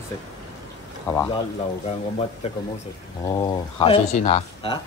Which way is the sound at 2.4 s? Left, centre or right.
Left.